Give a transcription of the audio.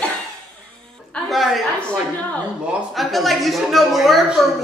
Right. I should know. You lost. I feel like you should know more for